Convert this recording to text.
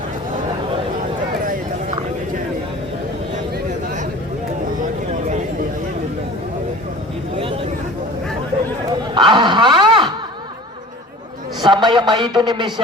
ఆహా! సమయం 5 నిమిషాలు.